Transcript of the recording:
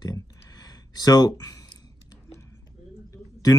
So do